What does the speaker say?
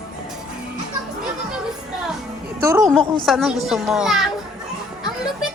Hindi ko to gusto. Ituro mo kung saan ang gusto mo. Lang. Ang lupit.